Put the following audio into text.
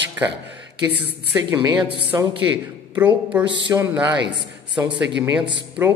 Que esses segmentos são o quê? Proporcionais. São segmentos